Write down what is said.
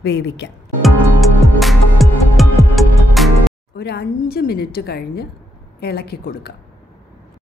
വേവിക്കാം. ഒരു 5 മിനിറ്റ് കഴിഞ്ഞ് ഇളക്കി കൊടുക്കാം.